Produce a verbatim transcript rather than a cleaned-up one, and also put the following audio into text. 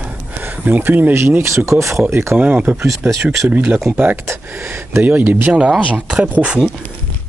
Mais on peut imaginer que ce coffre est quand même un peu plus spacieux que celui de la compacte. D'ailleurs, il est bien large, très profond.